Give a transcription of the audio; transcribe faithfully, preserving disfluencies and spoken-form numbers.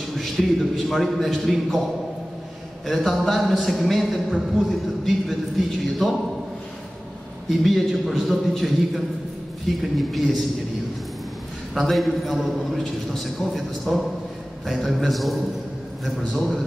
Shtri, do kishim arritur me shtri në kohë. Edhe ta ndajmë në segmente në përputhje të ditëve të tij që jeton, i bie që për çdo ditë që ikën, të ikën një pjesë e njeriut. Prandaj lutemi Allahut të Madhëruar që çdo sekondë jetës tonë ta jetojmë me Zotin dhe për Zotin.